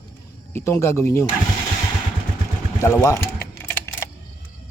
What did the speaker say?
Ito ang gagawin nyo. Dalawa.